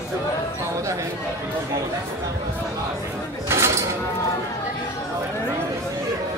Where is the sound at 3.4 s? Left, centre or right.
Right.